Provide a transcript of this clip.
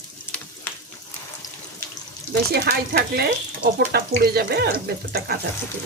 বেশি হাই থাকলে ওপরটা পুড়ে যাবে আর ভেতরটা কাঁচা থেকে।